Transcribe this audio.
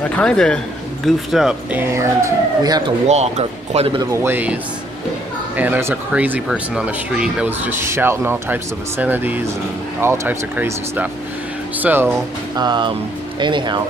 I kind of goofed up and we had to walk quite a bit of a ways, and there's a crazy person on the street that was just shouting all types of obscenities and all types of crazy stuff. So, anyhow,